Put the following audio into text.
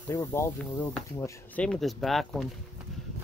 They were bulging a little bit too much. Same with this back one.